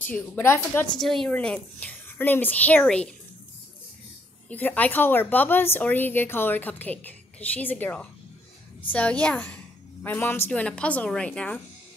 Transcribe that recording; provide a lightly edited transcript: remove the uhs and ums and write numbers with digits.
But I forgot to tell you her name. Her name is Harry. I call her Bubbas, or you could call her Cupcake, because she's a girl. So yeah, my mom's doing a puzzle right now.